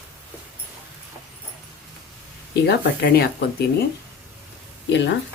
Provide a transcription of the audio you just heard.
ಈಗ ಬಟಾಣಿ ಹಾಕ್ಕೊತೀನಿ ಎಲ್ಲ.